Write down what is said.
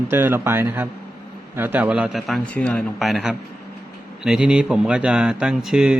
เตอร์เราไปนะครับ แล้วแต่ว่าเราจะตั้งชื่ออะไรลงไปนะครับ ในที่นี้ผมก็จะตั้งชื่อ